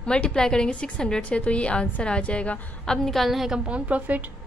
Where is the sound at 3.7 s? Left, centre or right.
Right.